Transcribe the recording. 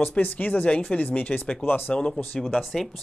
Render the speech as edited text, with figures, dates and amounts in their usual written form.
As pesquisas e aí, infelizmente, a especulação, não consigo dar 100%